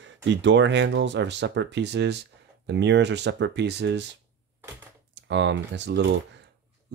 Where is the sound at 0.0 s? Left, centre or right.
Right.